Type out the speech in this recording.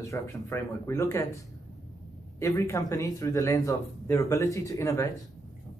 Disruption framework. We look at every company through the lens of their ability to innovate,